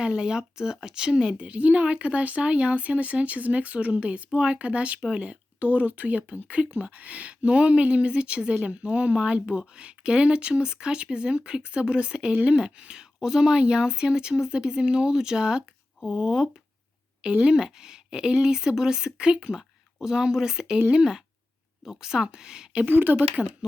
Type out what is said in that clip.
Yaptığı açı nedir? Yine arkadaşlar yansıyan açılarını çizmek zorundayız. Bu arkadaş böyle doğrultu yapın. 40 mı? Normalimizi çizelim. Normal bu. Gelen açımız kaç bizim? 40 ise burası 50 mi? O zaman yansıyan açımız da bizim ne olacak? Hop 50 mi? 50 ise burası 40 mı? O zaman burası 50 mi? 90. Burada bakın.